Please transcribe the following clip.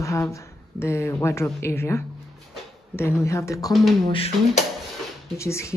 Have the wardrobe area. Then we have the common washroom, which is here.